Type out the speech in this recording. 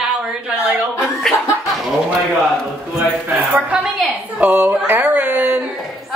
Hour trying to open. Oh my god, look who I found. We're coming in. Oh, Erin.